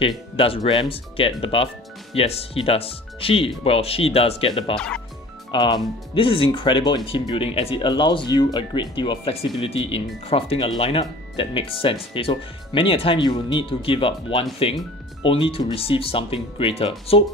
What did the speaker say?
Okay, does Ramz get the buff? Yes, he does. She does get the buff. This is incredible in team building as it allows you a great deal of flexibility in crafting a lineup that makes sense. Okay, so many a time you will need to give up one thing only to receive something greater. So